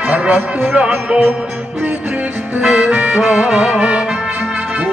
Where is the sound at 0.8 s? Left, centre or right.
Right.